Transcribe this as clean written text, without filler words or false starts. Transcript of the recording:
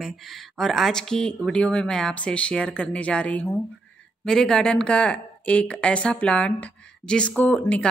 और आज की वीडियो में मैं आपसे शेयर करने जा रही हूँ मेरे गार्डन का एक ऐसा प्लांट जिसको निकाल।